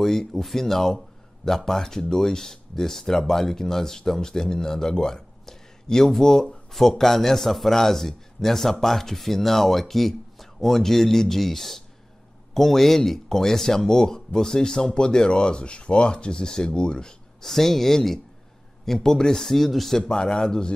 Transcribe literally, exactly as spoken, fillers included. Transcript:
Foi o final da parte dois desse trabalho que nós estamos terminando agora. E eu vou focar nessa frase, nessa parte final aqui, onde ele diz: com ele, com esse amor, vocês são poderosos, fortes e seguros. Sem ele, empobrecidos, separados.